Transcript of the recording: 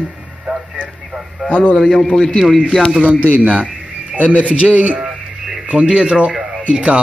Allora vediamo un pochettino l'impianto d'antenna MFJ con dietro il cavo.